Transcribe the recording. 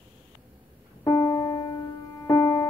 (no speech)